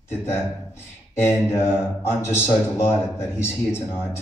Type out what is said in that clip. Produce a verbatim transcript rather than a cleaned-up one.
Did that. And uh, I'm just so delighted that he's here tonight.